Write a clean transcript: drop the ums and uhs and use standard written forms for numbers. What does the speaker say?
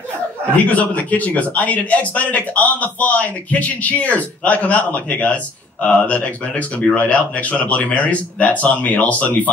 And he goes up in the kitchen and goes, I need an Eggs Benedict on the fly, and the kitchen cheers. And I come out and I'm like, hey guys, that Eggs Benedict's going to be right out. Next round of Bloody Marys, that's on me. And all of a sudden you find